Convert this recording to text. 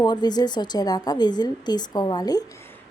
4 whistles వచ్చేదాకా whistle తీసుకోవాలి.